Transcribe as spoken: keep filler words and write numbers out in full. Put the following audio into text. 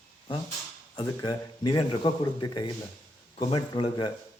ಹಾಂ, ಅದಕ್ಕೆ ನೀವೇನು ರೊಕ್ಕ ಕೊಡೋದು ಬೇಕಾಗಿಲ್ಲ. ಕಮೆಂಟ್ನೊಳಗೆ.